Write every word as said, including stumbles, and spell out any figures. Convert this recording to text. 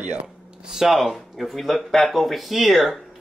So if we look back over here,